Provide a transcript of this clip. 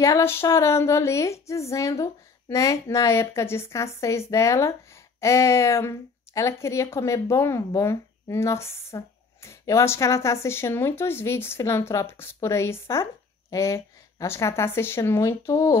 E ela chorando ali, dizendo, né, na época de escassez dela, ela queria comer bombom. Nossa, eu acho que ela tá assistindo muitos vídeos filantrópicos por aí, sabe? É, acho que ela tá assistindo muito.